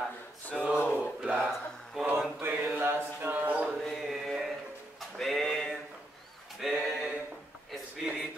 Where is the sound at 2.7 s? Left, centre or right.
Right.